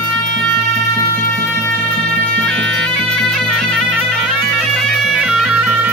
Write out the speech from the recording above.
(no speech)